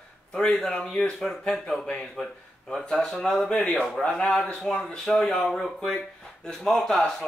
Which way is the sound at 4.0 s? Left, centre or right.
Centre.